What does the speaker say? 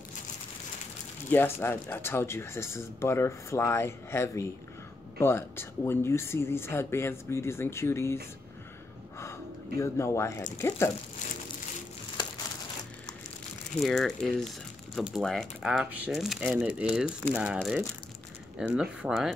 Yes, I told you this is butterfly heavy. But when you see these headbands, beauties and cuties, you'll know I had to get them. Here is the black option, and it is knotted in the front.